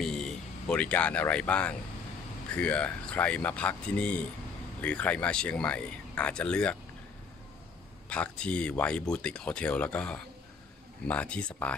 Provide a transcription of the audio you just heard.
มีบริการอะไรบ้าง เผื่อใครมาพักที่นี่ หรือใครมาเชียงใหม่อาจจะเลือก พักที่ White Boutique Hotel แล้วก็ มาที่สปา